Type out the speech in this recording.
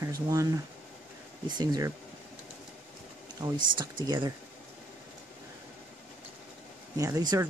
There's one. These things are always stuck together. Yeah, these are